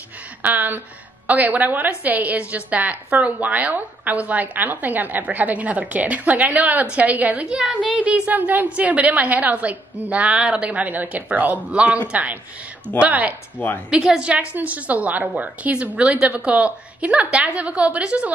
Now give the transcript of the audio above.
Okay, what I want to say is just that for a while, I was like, I don't think I'm ever having another kid. Like, I know I would tell you guys, like, yeah, maybe sometime soon. But in my head, I was like, nah, I don't think I'm having another kid for a long time. Why? But why? Because Jackson's just a lot of work. He's really difficult. He's not that difficult, but it's just a